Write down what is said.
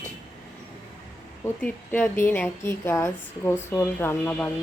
প্রতিটা দিন একই কাজ, গোসল, রান্না বান্না।